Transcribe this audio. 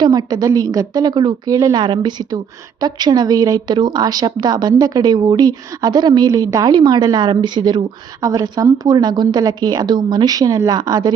ಮಟ್ಟದಲ್ಲಿ ಗದ್ದಲಗಳು ಕೇಳಲಾರಂಭಿಸಿತು. ತಕ್ಷಣವೇ ರೈತರು ಆ ಶಬ್ದ ಬಂದ ಕಡೆ ಓಡಿ ಅದರ ಮೇಲೆ ದಾಳಿ ಮಾಡಲಾರಂಭಿಸಿದರು. ಅವರ ಸಂಪೂರ್ಣ ಗೊಂದಲಕ್ಕೆ ಅದು ಮನುಷ್ಯನಲ್ಲ, ಆದರೆ.